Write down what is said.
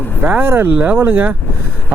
வேறு லெவலுங்க.